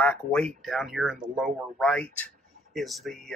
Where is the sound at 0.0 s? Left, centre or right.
Centre.